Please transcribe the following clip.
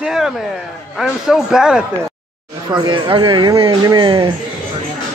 Damn it. I am so bad at this. Fuck it. Okay, give me.